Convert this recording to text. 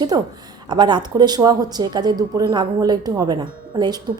তো আবার রাত করে শোয়া হচ্ছে, কাজে দুপুরে না ঘুমালে একটু হবে না, মানে।